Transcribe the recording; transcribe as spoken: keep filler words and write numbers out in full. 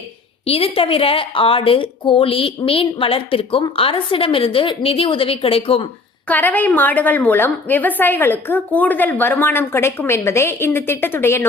இது தவிர ஆடு, கோழி, மீன் வளர்ப்பிற்கும் அரசிடமிருந்து நிதி உதவி கிடைக்கும். கறவை மாடுகள் மூலம் விவசாயிகளுக்கு கூடுதல் வருமானம் கிடைக்கும் என்பதே இந்த திட்டத்துடைய.